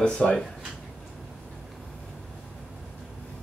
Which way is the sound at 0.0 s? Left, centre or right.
Centre.